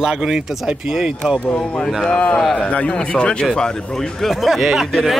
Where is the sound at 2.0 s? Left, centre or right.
Centre.